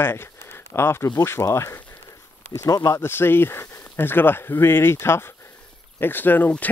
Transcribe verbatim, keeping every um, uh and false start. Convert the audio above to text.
Back after a bushfire, it's not like the seed has got a really tough external